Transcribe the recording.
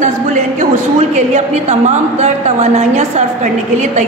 नस्बुल ऐन के हुसूल के लिए अपनी तमाम तर तवानाइयाँ सर्फ़ करने के लिए।